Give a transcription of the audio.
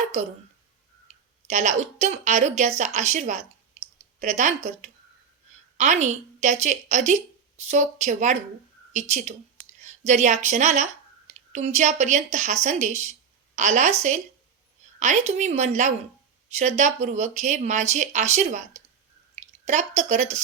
करून त्याला उत्तम आरोग्याचा आशीर्वाद प्रदान करतो आणि त्याचे अधिक सौख्य वाढवू इच्छितो. जर या क्षणाला तुमच्यापर्यंत हा संदेश आला असेल आणि तुम्ही मन लावून श्रद्धापूर्वक हे माझे आशीर्वाद प्राप्त करत असाल.